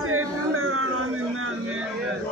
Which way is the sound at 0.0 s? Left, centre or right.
Right.